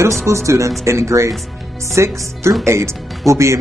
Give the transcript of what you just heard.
Middle school students in grades 6 through 8 will be